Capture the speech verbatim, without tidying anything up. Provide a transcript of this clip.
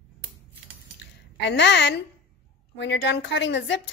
And then when you're done cutting the zip